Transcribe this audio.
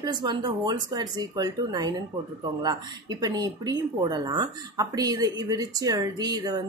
Plus 1 the whole square is equal to 9 போட்டிருக்கோங்களா? இப்போ நீ இப்படியும் போடலாம். அப்படி இதை விரித்து எழுதி இதை வந்து.